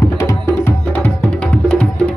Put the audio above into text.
(no speech)